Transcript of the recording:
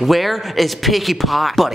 Where is Pinkie Pie? Buddy?